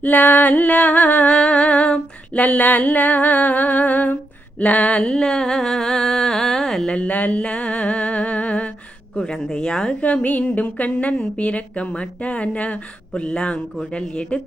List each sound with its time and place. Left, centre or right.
0.0 s music: left; by 6.9 s centre
6.9 s music: left
9.1 s speech: centre
10.2 s music: left